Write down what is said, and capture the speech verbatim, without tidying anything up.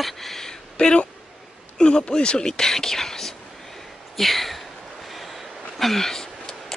Pero no va a poder solita. Aquí vamos. Ya. Vámonos.